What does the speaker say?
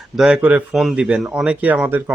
দয়া করে ফোন দিবেন। অনেকে আমাদের।